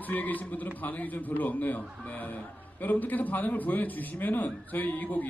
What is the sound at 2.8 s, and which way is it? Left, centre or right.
Speech, left.